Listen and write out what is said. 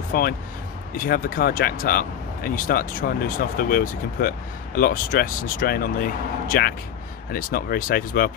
Find if you have the car jacked up and you start to try and loosen off the wheels, you can put a lot of stress and strain on the jack, and it's not very safe as well.